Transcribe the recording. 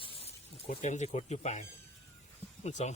ขดแต่มันสิขดอยู่ปลาย มันสอง